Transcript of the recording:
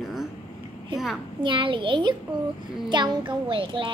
Nữa, hiểu không? Nhà là dễ nhất trong công việc là.